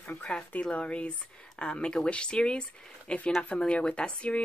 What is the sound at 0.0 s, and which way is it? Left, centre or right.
Speech, left.